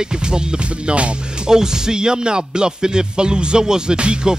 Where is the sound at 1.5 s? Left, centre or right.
Right.